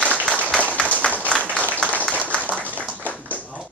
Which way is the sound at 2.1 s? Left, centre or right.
Right.